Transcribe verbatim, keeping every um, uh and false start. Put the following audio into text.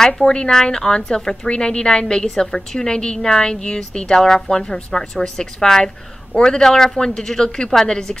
forty-nine, on sale for three ninety-nine, mega sale for two ninety-nine. Use the dollar off one from Smart Source six five or the dollar off one digital coupon that is